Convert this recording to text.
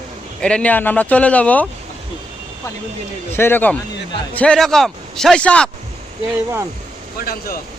এটা নিয়ে আমরা চলে যাব। সেই রকম, সেই রকম, সেই সাপ।